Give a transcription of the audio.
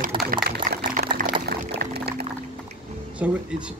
So it's